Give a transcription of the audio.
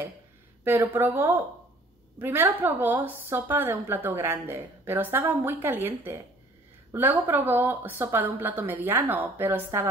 Pero primero probó sopa de un plato grande, pero estaba muy caliente. Luego probó sopa de un plato mediano, pero estaba